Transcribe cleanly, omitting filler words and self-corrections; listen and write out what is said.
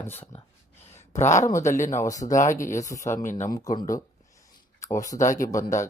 ಧ್ಯಾನಿಸೋಣ. ಪ್ರಾರಂಭದಲ್ಲಿ ನಾವು ಹೊಸದಾಗಿ ಯೇಸುಸ್ವಾಮಿ ನಂಬಿಕೊಂಡು ಹೊಸದಾಗಿ ಬಂದಾಗ.